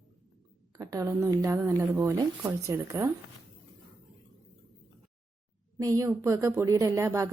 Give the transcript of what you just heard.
കട്ടകളൊന്നും ഇല്ലാതെ നല്ലതുപോലെ കുഴച്ചെടുക്കുക. നെയ്യും ഉപ്പുമൊക്കെ പൊടിയുടെ എല്ലാ ഭാഗത്തും.